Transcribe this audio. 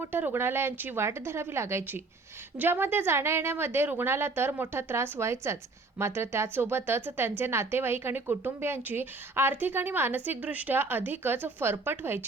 मोठ्या रुग्णालयांची वाट धरावी लागायची, ज्यामध्ये जाण्या येण्यामध्ये रुग्णाला तर मोठा त्रास व्हायचाच, मात्र त्यासोबतच त्यांचे नातेवाईक आणि कुटुंबियांची आर्थिक आणि मानसिकदृष्ट्या अधिकच फरफट व्हायची.